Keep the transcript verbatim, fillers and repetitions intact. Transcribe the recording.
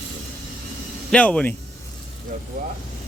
แล้วบ่นี่ เดี๋ยวตัว